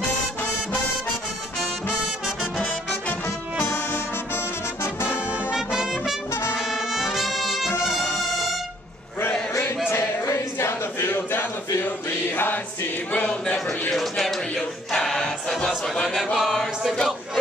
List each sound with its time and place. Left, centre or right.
3.6 s brass instrument: left
5.5 s brass instrument: centre
7.8 s music: centre
9.8 s a sound: left
13.3 s a man's voice: centre
13.9 s speech: centre
14.9 s choir: centre
16.3 s a capella: centre